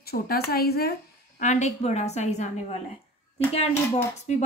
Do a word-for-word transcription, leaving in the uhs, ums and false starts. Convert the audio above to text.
छोटा साइज़ है एंड एक बड़ा साइज़ आने वाला है, ठीक है। एंड ये बॉक्स भी।